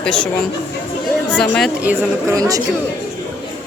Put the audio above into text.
Пишу вам за мед і за макарончики.